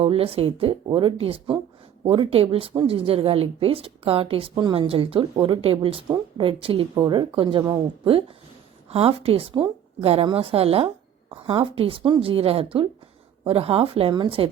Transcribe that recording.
பவுலில் சேர்த்து 1 table spoon ginger garlic paste, 1/4 teaspoon மஞ்சள் தூள், 1 table spoon red chilli powder, கொஞ்சமாக உப்பு, half teaspoon garam masala, half teaspoon ஜீரகத்தூள், ஒரு ஹாஃப் லெமன் சேர்த்து.